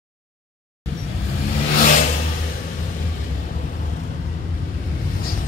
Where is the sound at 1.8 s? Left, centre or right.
Left.